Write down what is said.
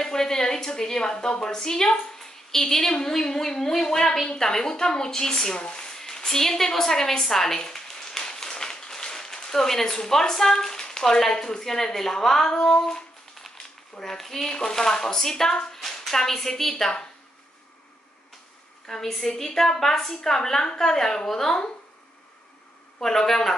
El culete ya he dicho que lleva dos bolsillos y tiene muy, muy, muy buena pinta. Me gusta muchísimo. Siguiente cosa que me sale. Todo viene en su bolsa, con las instrucciones de lavado, por aquí, con todas las cositas. Camisetita. Camisetita básica blanca de algodón. Pues lo que es una